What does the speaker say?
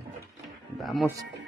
Damos.